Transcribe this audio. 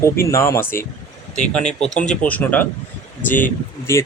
কবির নাম আসে। তো এখানে প্রথম যে প্রশ্নটা যে দিয়ে।